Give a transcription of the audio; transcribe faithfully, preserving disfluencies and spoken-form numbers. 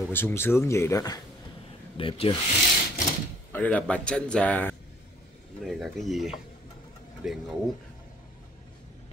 Có sung sướng gì đó. Đẹp chưa? Ở đây là bạch chanh già. Cái này là cái gì? Đèn ngủ.